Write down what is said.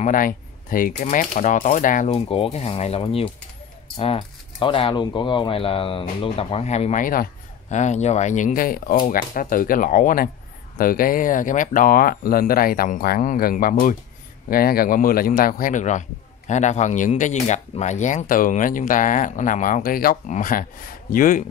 Ở đây thì cái mép mà đo tối đa luôn của cái thằng này là bao nhiêu? Tối đa luôn của cái ô này là luôn tầm khoảng 20 mấy thôi. Do vậy những cái ô gạch đó, từ cái lỗ đó nè, từ cái mép đo á, lên tới đây tầm khoảng gần 30. Gần 30 là chúng ta khoét được rồi. Đa phần những cái viên gạch mà dán tường á, chúng ta nó nằm ở cái góc mà dưới.